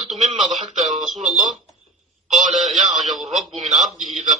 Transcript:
مما ضحكت يا رسول الله؟ قال: يعجب الرب من عبده إذا.